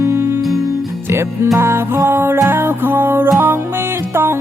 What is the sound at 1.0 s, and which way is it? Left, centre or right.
Music, right.